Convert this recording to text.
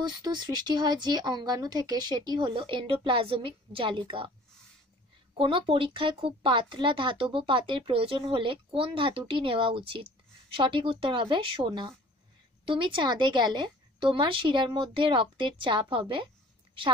বস্তু সৃষ্টি হয় যে অঙ্গাণু থেকে সেটি হলো এন্ডোপ্লাজমিক জালিকা। কোনো পরীক্ষায় খুব পাতলা ধাতব পাতের প্রয়োজন হলে কোন ধাতুটি নেওয়া উচিত? সঠিক উত্তর হবে সোনা। তুমি চাঁদে গেলে তোমার শিরার মধ্যে রক্তের চাপ হবে।